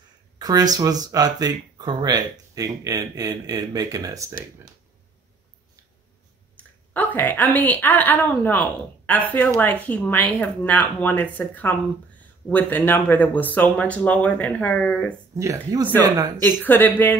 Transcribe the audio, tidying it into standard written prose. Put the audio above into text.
Chris was, I think, correct in making that statement. Okay. I mean, I don't know. I feel like he might have not wanted to come with a number that was so much lower than hers. Yeah, he was being nice. It could have been.